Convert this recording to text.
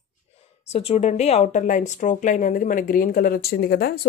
So చూడండి, outer line stroke line అనేది మనకి గ్రీన్ కలర్ వచ్చింది కదా. సో